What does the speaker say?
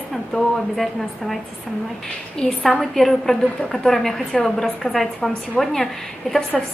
То обязательно оставайтесь со мной. И самый первый продукт, о котором я хотела бы рассказать вам сегодня, это